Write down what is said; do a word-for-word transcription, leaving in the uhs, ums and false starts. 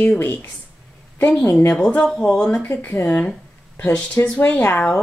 Weeks. Then he nibbled a hole in the cocoon, pushed his way out.